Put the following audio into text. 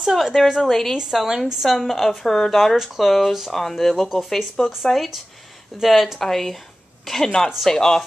So there is a lady selling some of her daughter's clothes on the local Facebook site that I cannot stay off.